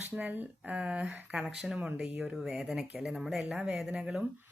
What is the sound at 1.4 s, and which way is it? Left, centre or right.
Speech, centre.